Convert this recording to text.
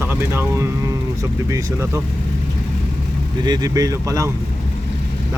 Na kami ng subdivision na to. Dinidevelop pa lang.